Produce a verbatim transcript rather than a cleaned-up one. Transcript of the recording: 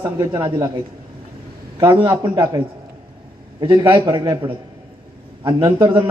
सांगतो, यांच्या नादी लागायचं, काढून आपण टाकायचं, याच्याने काय फरक नाही पडत. आणि नंतर जर.